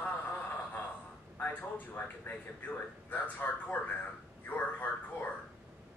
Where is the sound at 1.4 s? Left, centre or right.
Left.